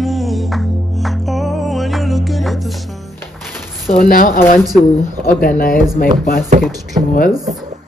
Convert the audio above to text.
So now I want to organize my basket drawers.